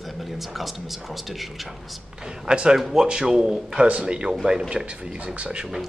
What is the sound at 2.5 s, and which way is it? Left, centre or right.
A man's voice, centre.